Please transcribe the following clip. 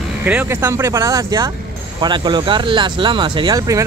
Creo que están preparadas ya para colocar las lamas. Sería el primer